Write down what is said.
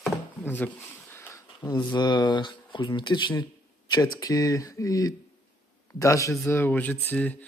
За козметични четки и даже за лъжици.